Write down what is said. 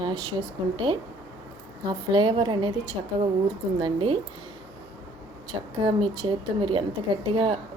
Mash చేసుకుంటే ఆ flavour అనేది చక్కగా ఊరుతుందండి. చక్కగా మీ చేత్తో మీరు ఎంత గట్టిగా